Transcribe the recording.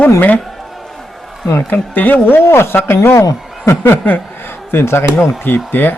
นแหม กันเตะโอ้สักกะย่อง เส้นสักกะย่องถีบเตะ